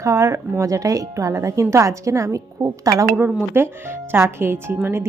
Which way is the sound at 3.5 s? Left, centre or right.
Right.